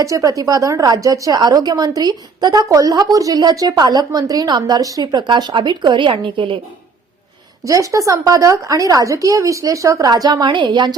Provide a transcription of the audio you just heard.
प्रतिपादन राज्याचे आरोग्यमंत्री तथा कोल्हापूर जिल्ह्याचे पालकमंत्री नामदार श्री प्रकाश आबिटकर यांनी केले. ज्येष्ठ संपादक आणि राजकीय विश्लेषक राजा माने यांच्या.